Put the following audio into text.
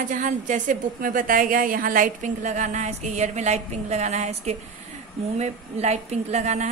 जहाँ जैसे बुक में बताया गया है, यहाँ लाइट पिंक लगाना है, इसके ईयर में लाइट पिंक लगाना है, इसके मुंह में लाइट पिंक लगाना है।